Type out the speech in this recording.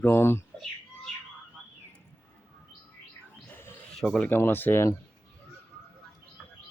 আলাইকুম। সকলে কেমন আছেন?